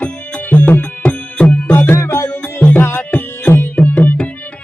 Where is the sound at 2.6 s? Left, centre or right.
Left.